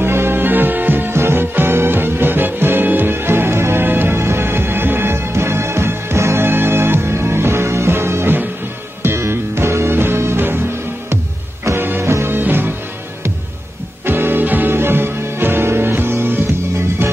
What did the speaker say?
(no speech)